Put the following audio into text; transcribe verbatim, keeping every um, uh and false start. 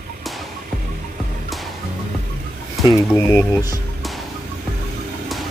Bumuhos.